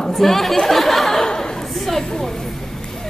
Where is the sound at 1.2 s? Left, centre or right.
Left.